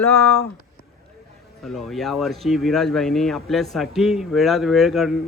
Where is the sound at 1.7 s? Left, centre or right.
Centre.